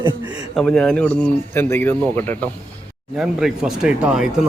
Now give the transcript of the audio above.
അപ്പോൾ ഞാനിവിടുന്ന് എന്തെങ്കിലും ഒന്ന് നോക്കട്ടെ കേട്ടോ. ഞാൻ ബ്രേക്ക്ഫാസ്റ്റ് ആയിട്ട് ആദ്യത്തെ